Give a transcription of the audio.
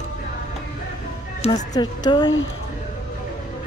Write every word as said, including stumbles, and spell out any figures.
Master Toy.